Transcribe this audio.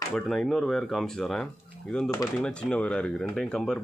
But நான் இன்னொரு wire காமிச்சு தரேன். இது வந்து பார்த்திங்கன்னா சின்ன ஒயராக இருக்குது. ரெண்டையும் கம்பேர்.